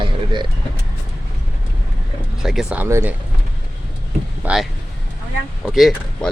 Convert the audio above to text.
เรื่อยๆใส่เกียร์สามเลยเนี่ย ไป เอายัง โอเคปล่อย